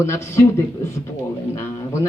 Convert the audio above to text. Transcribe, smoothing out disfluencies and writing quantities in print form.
Вона всюди зболена. Вона